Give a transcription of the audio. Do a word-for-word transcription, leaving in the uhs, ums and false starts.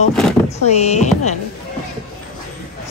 Clean and